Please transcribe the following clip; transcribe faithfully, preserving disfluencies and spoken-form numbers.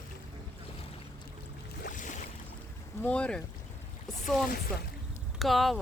Море, сонце, кава.